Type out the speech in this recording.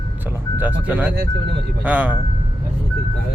चला, जास्त नाही. हां.